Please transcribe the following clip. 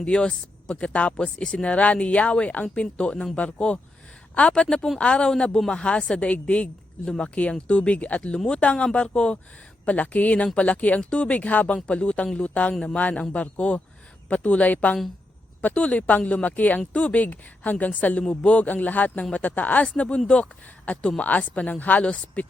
Diyos. Pagkatapos isinara ni Yahweh ang pinto ng barko. 40 araw na bumaha sa daigdig. Lumaki ang tubig at lumutang ang barko. Palaki ng palaki ang tubig habang palutang-lutang naman ang barko. Patuloy pang lumaki ang tubig hanggang sa lumubog ang lahat ng matataas na bundok at tumaas pa ng halos